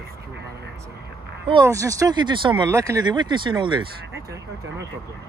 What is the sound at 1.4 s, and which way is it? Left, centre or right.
Speech, centre.